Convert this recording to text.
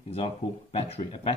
Example, battery. A